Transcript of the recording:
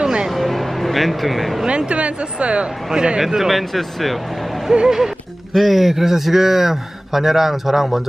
맨투맨. 맨투맨 썼어요. 그래. 맨투맨 썼어요. 네, 그래서 지금 바냐랑 저랑 먼저.